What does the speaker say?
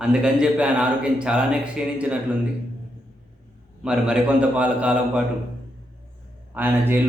అందుకని చెప్పి ఆయన ఆరోగ్యం చాలానే క్షీణించినట్లుంది. మరి మరికొంత కాలం పాటు ఆయన జైల్లో.